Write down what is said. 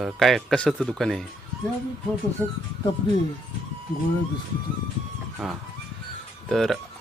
काय कशाचं दुकान आहे? ते आपलं छोटंसं टपरी आहे, गोळ्या बिस्किट. हां, तर.